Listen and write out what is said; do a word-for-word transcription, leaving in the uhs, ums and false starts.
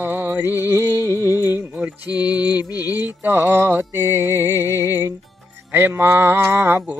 କରି ମୋର୍ ଛିବି ତତେ। ହେ ମା।